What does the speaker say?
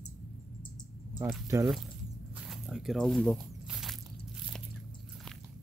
Kadal, tak kira ulo.